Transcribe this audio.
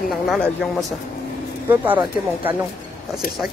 Dans l'avion, moi ça. Je ne peux pas rater mon canon. Ça, c'est ça.